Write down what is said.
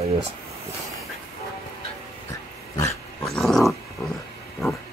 Yes.